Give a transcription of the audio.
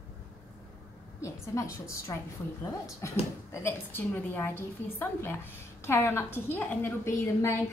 Yeah, so make sure it's straight before you glue it. But that's generally the idea for your sunflower. Carry on up to here, and that'll be the main